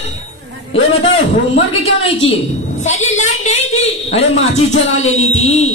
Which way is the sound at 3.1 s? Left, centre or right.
Left.